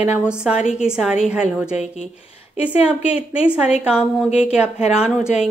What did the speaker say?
ना वो सारी की सारी हल हो जाएगी। इससे आपके इतने सारे काम होंगे कि आप हैरान हो जाएंगे।